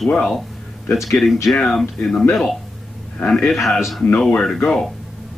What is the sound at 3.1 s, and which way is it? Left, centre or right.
A man's voice, left.